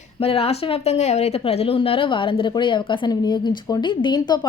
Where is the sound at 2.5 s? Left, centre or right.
Left.